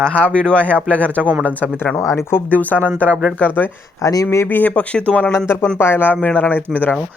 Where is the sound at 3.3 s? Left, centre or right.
Left.